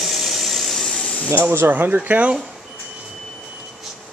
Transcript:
That was our 100 count.